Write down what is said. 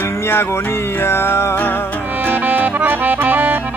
Mi agonía.